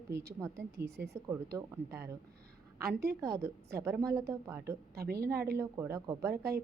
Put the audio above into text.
పీచు మొత్తం తీసేసి కొడుతూ ఉంటారు. అంతేకాదు, శబరిమలతో పాటు తమిళనాడులో కూడా కొబ్బరికాయ.